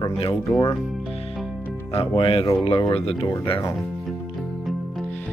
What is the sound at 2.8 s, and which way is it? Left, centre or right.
Speech, left.